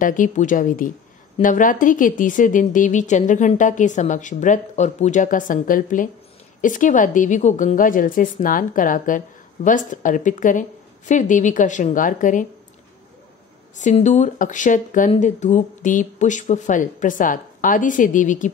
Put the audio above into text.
की पूजा विधि। नवरात्रि के तीसरे दिन देवी चंद्रघंटा के समक्ष व्रत और पूजा का संकल्प लें। इसके बाद देवी को गंगा जल से स्नान कराकर वस्त्र अर्पित करें। फिर देवी का श्रृंगार करें। सिंदूर, अक्षत, गंध, धूप, दीप, पुष्प, फल, प्रसाद आदि से देवी की।